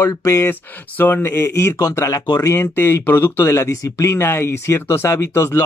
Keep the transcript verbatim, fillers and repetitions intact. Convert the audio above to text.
Golpes, son eh, ir contra la corriente y producto de la disciplina y ciertos hábitos.